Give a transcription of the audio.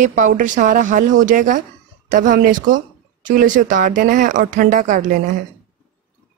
ये पाउडर सारा हल हो जाएगा तब हमने इसको चूल्हे से उतार देना है और ठंडा कर लेना है।